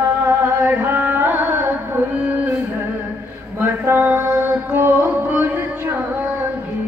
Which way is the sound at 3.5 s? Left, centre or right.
Right.